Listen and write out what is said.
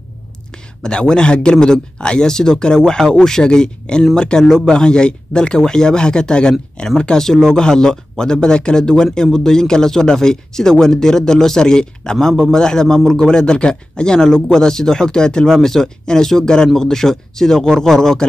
Madaxweynaha Galmudug ayaa sidoo kale waxa uu sheegay in markaan loo baahan yahay dalka waxyaabaha ka taagan in markaasi looga hadlo qodobada kala duwan ee muddooyinka lasoo dhaafay sida weyn diiradda loo saariyey. Dhammaanba madaxda maamul goboleed dalka ayaana lagu wadaa, sidoo xogta ay tilmaamayso, inay soo gaaraan Muqdisho sida Qoorqoor oo kale.